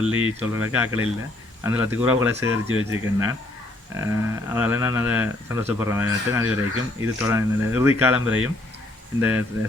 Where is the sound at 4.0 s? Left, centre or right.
Centre.